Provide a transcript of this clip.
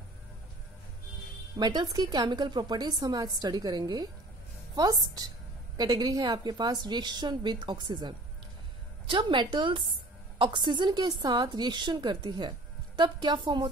Metals की chemical properties हम आज स्टडी करेंगे। फर्स्ट कैटेगरी है आपके पास reaction with oxygen. जब मेटल्स ऑक्सीजन के साथ रिएक्शन करती है तब क्या फॉर्म होता